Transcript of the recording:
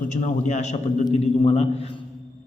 सूचना होत्या अशा पद्धतीने तुम्हाला.